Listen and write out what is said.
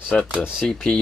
Set the CPU.